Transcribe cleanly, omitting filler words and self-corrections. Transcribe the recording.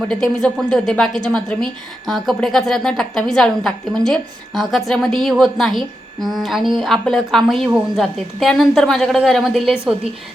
मोठे ते मी जपून ठेवते. बाकीचे मात्र मी कपडे कचऱ्यात न टाकता मी जाळून टाकते. म्हणजे कचऱ्यामध्येही होत नाही आणि आपलं कामही होऊन जाते. त्यानंतर माझ्याकडे घरामध्ये लेस होती.